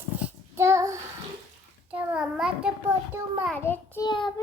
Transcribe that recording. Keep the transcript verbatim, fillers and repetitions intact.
તો તો મમ્મા તો પોતું મારે છે હવે.